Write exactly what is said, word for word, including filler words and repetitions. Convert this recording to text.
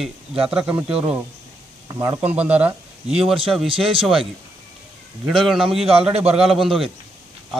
ಜಾತ್ರಾ ಕಮಿಟಿಯವರು ಮಾಡ್ಕೊಂಡು ಬಂದಾರ. ಈ ವರ್ಷ ವಿಶೇಷವಾಗಿ ಗಿಡಗಳು ನಮಗೀಗ ಆಲ್ರೆಡಿ ಬರಗಾಲ ಬಂದೋಗೈತಿ.